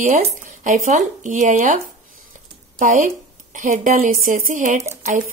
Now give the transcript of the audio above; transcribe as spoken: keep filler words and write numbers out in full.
S hyphen E I F pipe head అని use చేసి head.